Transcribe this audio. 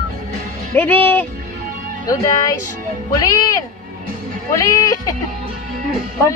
Baby! Hello guys! Pauline! Pauline!